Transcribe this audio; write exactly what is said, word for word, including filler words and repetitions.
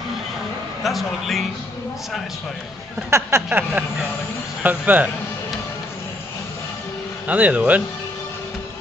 That's oddly satisfying. I bet. And the other one.